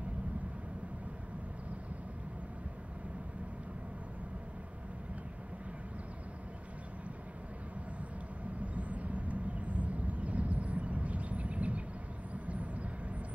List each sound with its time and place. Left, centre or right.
8.7 s vehicle: right